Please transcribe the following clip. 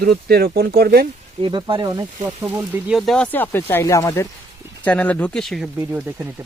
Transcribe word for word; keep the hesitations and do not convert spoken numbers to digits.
দূরত্বে রোপণ করবেন, এ ব্যাপারে অনেক তথ্যবহুল ভিডিও দেওয়া আছে। আপনি চাইলে আমাদের চ্যানেলে ঢুকে সেসব ভিডিও দেখে নিতে।